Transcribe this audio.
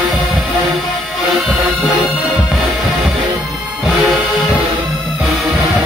(no speech)